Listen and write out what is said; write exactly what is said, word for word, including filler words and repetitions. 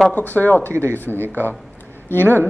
바꿨어요? 어떻게 되겠습니까? 이는.